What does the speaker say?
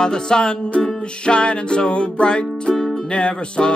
The sun shining so bright, never saw.